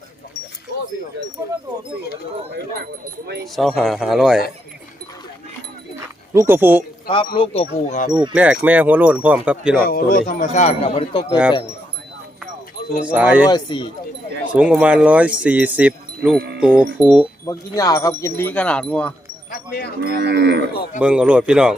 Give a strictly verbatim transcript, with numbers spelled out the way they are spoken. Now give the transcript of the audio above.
เสาหาหาร้อย ลูกตัวผู้ ครับลูกตัวผู้ครับ ลูกแรกแม่หัวโล้นพร้อมครับพี่น้องตัวนี้ ธรรมชาติครับบริตกตัวแต่ง สูงประมาณร้อยสี่ สูงประมาณร้อยสี่สิบลูกตัวผู้ บางกินหญ้าครับกินดีขนาดงัว เบิ่งเอาโลดพี่น้อง